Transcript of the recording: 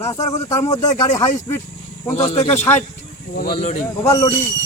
রাস্তার মধ্যে তার মধ্যে গাড়ি হাই স্পিড 50 থেকে 60 ওভারলোডিং। ওভারলোডিং।